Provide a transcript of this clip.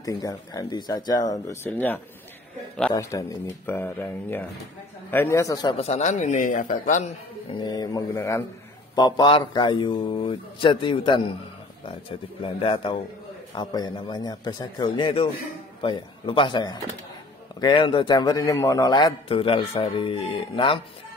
Tinggal ganti saja untuk sealnya. Dan ini barangnya. Hanya sesuai pesanan, ini efeklan, ini menggunakan popor kayu jati hutan, jati Belanda atau apa ya namanya, bahasa gaulnya itu apa ya, lupa saya. Oke, untuk chamber ini monoled Dural seri 6.